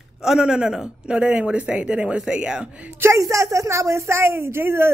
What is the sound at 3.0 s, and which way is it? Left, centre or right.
Speech, right.